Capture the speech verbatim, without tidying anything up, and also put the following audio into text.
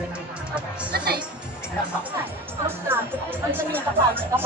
อันไหน มันจะมีกระเป๋ากระเป๋า